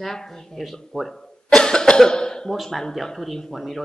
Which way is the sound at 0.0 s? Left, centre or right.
Centre.